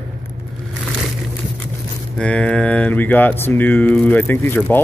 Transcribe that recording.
And we got some new, I think these are ball